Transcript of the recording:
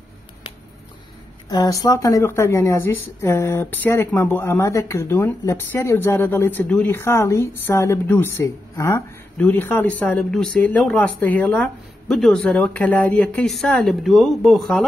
سڵاوتان لەبێ قوتابیانی ئازیز، پرسیارێکمان بۆ ئامادە کردوون. لە پرسیاری ئەو جارە دەڵێت چ دووری خاڵی سالب دوو سێ. ئەها دووری خاڵی سالب دوو سێ لەو ڕاستە هێڵە بدۆزەرەوە کە لاریەکەی سالب دووە و بەو خاڵە.